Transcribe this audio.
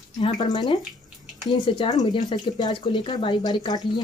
यहाँ पर मैंने 3 से 4 मीडियम साइज के प्याज को लेकर बारीक बारीक काट लिए।